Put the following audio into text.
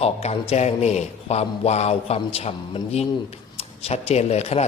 ออกกลางแจ้งนี่ ความวาวความฉ่ำมันยิ่ง ชัดเจนเลยขนาด